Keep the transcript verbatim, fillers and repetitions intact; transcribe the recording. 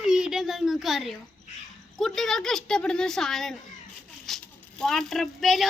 Video എന്താ നിങ്ങൾക്ക് അറിയോ? കുട്ടികൾക്ക് ഇഷ്ടപ്പെടുന്ന ഒരു സാധനമാണ് വാട്ടർ ബലൂൺ.